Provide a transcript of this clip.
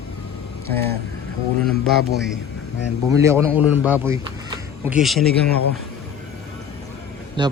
Ayan, ulo ng baboy. Ayan, bumili ako ng ulo ng baboy. Magsisinigang ako.